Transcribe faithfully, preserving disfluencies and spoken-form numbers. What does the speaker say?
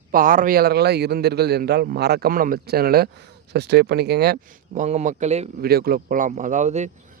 பார்வையாளர்களாக இருந்தீர்கள் என்றால் மறக்காமல் நம்ம சேனலை சப்ஸ்கிரைப் பண்ணிக்கோங்க. வாங்க மக்களே, வீடியோக்குள்ளே போகலாம். அதாவது.